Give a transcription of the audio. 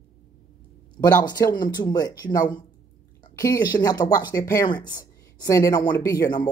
But I was telling them too much, you know. Kids shouldn't have to watch their parents saying they don't want to be here no more.